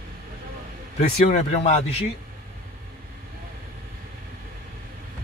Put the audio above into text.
Pressione pneumatici.